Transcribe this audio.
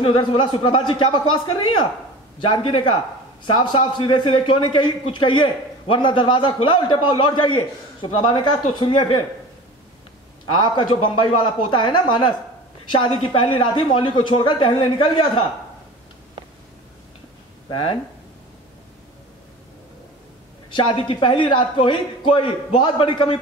उधर से बोला, सुप्रभा जी क्या बकवास कर रही हैं आप? जानकी ने कहा, साफ साफ सीधे सीधे क्यों नहीं कही कुछ कहिए, वरना दरवाजा खुला उल्टे पांव लौट जाइए। सुप्रभा ने कहा, तो सुनिए फिर, आपका जो बंबई वाला पोता है ना मानस, शादी की पहली रात ही मौली को छोड़कर टहलने निकल गया था। बहन, शादी की पहली रात को ही कोई बहुत बड़ी कमी।